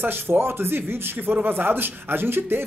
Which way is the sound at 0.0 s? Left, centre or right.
Right.